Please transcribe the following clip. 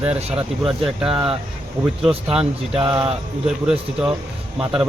সারা ত্রিপুরা রাজ্যের একটা পবিত্র স্থান, যেটা উদয়পুরে স্থিত মাতার।